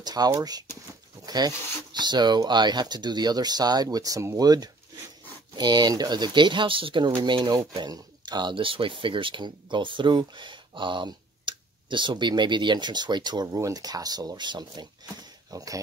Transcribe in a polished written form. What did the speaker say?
Towers. Okay, so I have to do the other side with some wood, and the gatehouse is going to remain open. This way figures can go through. This will be maybe the entranceway to a ruined castle or something. Okay.